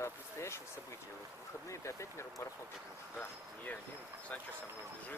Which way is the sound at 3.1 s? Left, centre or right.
Left.